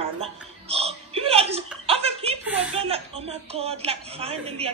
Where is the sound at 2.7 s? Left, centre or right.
Centre.